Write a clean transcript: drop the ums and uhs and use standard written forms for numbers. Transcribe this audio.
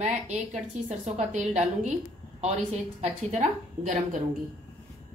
मैं एक कड़छी सरसों का तेल डालूंगी और इसे अच्छी तरह गर्म करूंगी।